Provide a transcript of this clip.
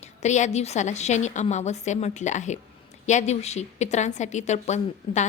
तर या दिवसाला शनी अमावस्या म्हटलं आहे. या दिवशी पितरांसाठी तर्पण दान.